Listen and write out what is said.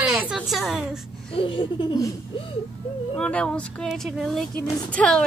Sometimes. Oh, that one's scratching and licking his toe.